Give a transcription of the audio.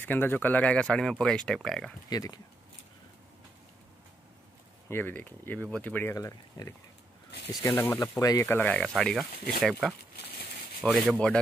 इसके अंदर जो कलर आएगा साड़ी में पूरा इस टाइप का आएगा। ये देखिए, ये भी देखिए, ये भी बहुत ही बढ़िया कलर है। ये देखिए, इसके अंदर मतलब पूरा ये कलर आएगा साड़ी का इस टाइप का। और ये जो बॉर्डर।